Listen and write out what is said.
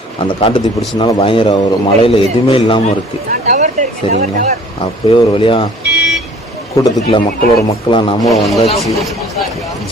அந்த காட்டுத்தீ பிடிச்சனால பயங்கர ஒரு மலையில் எதுவுமே இல்லாமல் இருக்குது. சரிங்களா? அப்படியே ஒரு வழியாக கூட்டத்துக்குள்ள மக்களோட மக்களாக நம்மளும் வந்தாச்சு.